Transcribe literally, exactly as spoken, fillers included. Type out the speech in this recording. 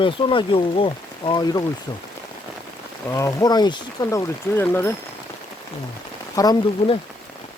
소나기 오고 아, 이러고 있어. 아, 호랑이 시집 간다고 그랬죠, 옛날에. 어, 바람도 부네.